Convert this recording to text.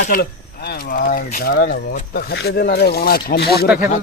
চলো। দাঁড়া না, মদটা খেতে দে না রে, বানা শান্তি করে। খেতে।